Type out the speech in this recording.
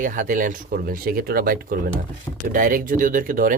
হাতে ল্যান্ড করবেন, সেক্ষেত্রে ওরা বাইট করবে না। তো ডাইরেক্ট যদি ওদেরকে ধরেন।